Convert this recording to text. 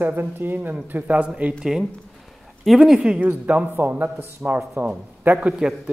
17 and 2018, even if you use dumbphone, not the smartphone, that could get